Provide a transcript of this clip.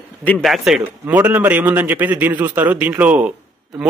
దీని back side model number ఏముందని చెప్పేసి దీన్ని చూస్తారు. దీంట్లో.